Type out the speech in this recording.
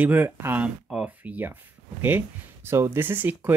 Lever arm of F. Okay, so this is equal.